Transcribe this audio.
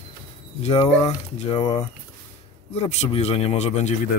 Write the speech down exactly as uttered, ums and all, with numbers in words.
Działa, działa. Zrób przybliżenie, może będzie widać.